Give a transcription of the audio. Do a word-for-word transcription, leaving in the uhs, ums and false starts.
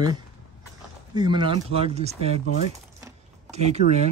I think I'm gonna unplug this bad boy, take her in.